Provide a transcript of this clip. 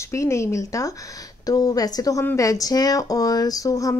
भी नहीं मिलता। तो वैसे तो हम वेज हैं और सो हम।